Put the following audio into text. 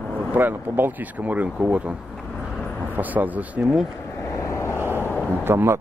Правильно, по Балтийскому рынку. Вот он. Фасад засниму. Там.